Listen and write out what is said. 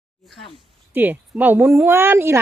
ค่ำ ติเว้าม่วนๆอีหลา